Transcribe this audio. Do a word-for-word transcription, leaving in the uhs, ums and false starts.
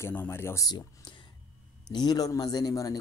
Ken wa Maria, au sio? Ni hilo manze, nimeona.